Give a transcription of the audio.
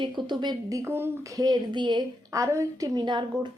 কুতুবের দ্বিগুণ ঘের দিয়ে আরও একটি মিনার গড়তে।